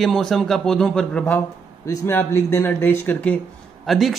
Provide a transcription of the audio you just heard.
मौसम का पौधों पर प्रभाव, तो इसमें आप लिख देना डैश करके, अधिक।